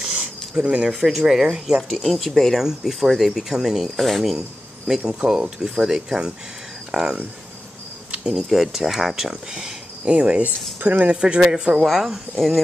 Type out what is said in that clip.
Put them in the refrigerator. You have to incubate them before they become any, or I mean, make them cold before they come any good to hatch them. Anyways, put them in the refrigerator for a while, and then